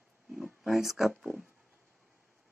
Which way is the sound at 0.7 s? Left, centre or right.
Centre.